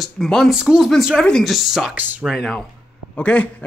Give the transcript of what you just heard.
Months, school's been, everything just sucks right now. Okay?